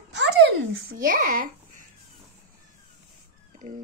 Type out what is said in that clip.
Puddings. Yeah.